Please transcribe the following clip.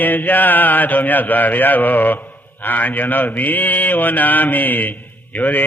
င်ရှား ထိုမြတ်စွာဘုရားကို အဟံ ကျွန်ုပ်သည် ဝန္ဒာမိ ရိုသေ